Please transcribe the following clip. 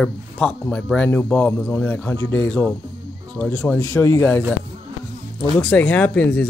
Popped my brand new bulb. It was only like 100 days old. So I just wanted to show you guys that what looks like happens is